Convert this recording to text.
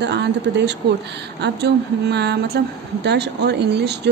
Andhra Pradesh court. अब जो मतलब डच और इंग्लिश जो।